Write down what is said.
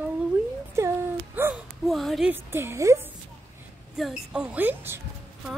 Halloween stuff. What is this? That's orange? Huh?